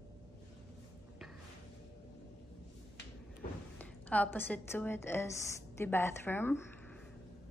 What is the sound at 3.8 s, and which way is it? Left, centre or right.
A woman's voice, centre.